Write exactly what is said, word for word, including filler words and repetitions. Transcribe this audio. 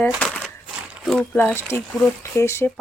তো প্লাস্টিক পুরো ঠেসে।